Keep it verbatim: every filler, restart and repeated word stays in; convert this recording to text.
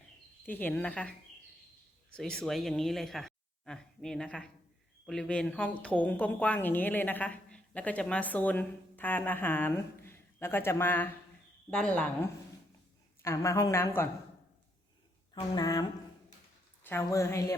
ที่เห็นนะคะ สวยๆอย่างนี้เลยค่ะ อ่ะนี่นะคะ บริเวณห้องโถงกว้างๆอย่างนี้เลยนะคะ แล้วก็จะมาโซนทานอาหาร แล้วก็จะมาด้านหลัง อ่ะมาห้องน้ำก่อน ห้องน้ำ shower ให้เรียบ